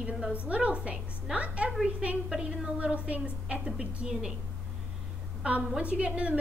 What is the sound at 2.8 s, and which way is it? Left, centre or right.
A woman's voice, right.